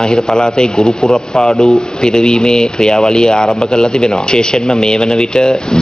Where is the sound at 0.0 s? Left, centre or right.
Centre.